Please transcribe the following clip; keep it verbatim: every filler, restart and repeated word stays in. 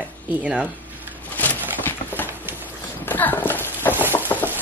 eating them.